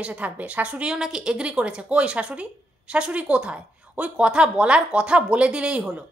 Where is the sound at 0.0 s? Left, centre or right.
Right.